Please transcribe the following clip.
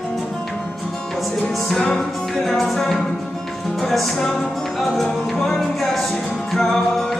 Was it something I've done, or has some other one got you caught?